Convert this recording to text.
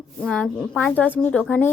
5-10 minute ওখানেই।